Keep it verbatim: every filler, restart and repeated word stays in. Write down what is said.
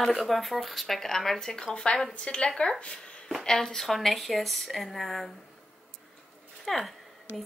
Had ik ook bij mijn vorige gesprekken aan. Maar dit vind ik gewoon fijn, want het zit lekker. En het is gewoon netjes. En uh, ja, niet.